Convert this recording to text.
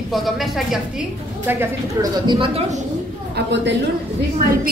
Υποδομές σαν κι αυτή του κληροδοτήματος, αποτελούν δείγμα ελπίδας.